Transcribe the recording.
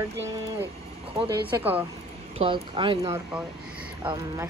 Charging holder. It's like a plug. I don't even know how to call it. My